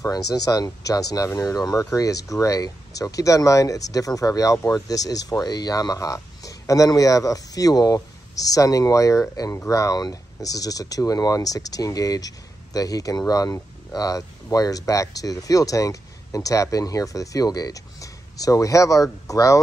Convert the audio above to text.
For instance, on Johnson Evinrude or Mercury is gray. So keep that in mind. It's different for every outboard. This is for a Yamaha. And then we have a fuel sending wire and ground. This is just a 2-in-1 16 gauge that he can run wires back to the fuel tank and tap in here for the fuel gauge. So we have our ground.